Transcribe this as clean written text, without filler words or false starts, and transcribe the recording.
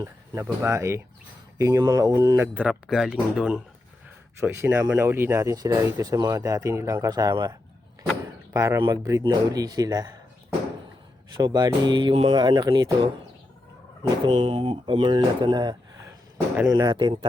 Na babae. Yun yung mga unang nag-drop galing doon. So isinama na uli natin sila rito sa mga dati nilang kasama para mag-breed na uli sila. So bali yung mga anak nitong ano na to na ano natin.